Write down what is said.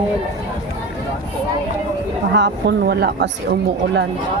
Kahapon wala kasi umuulan.